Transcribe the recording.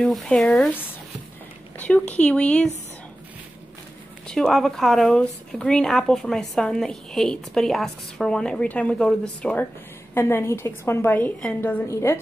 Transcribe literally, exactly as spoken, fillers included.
Two pears, two kiwis, two avocados, a green apple for my son that he hates, but he asks for one every time we go to the store, and then he takes one bite and doesn't eat it.